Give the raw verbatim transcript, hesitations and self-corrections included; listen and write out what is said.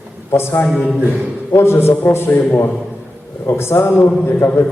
Пасхальні дні. Отже, запрошуємо Оксану, яка виконала.